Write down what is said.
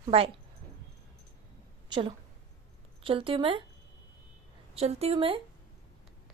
Bye. चलो चलती हूँ मैं, चलती हूँ मैं।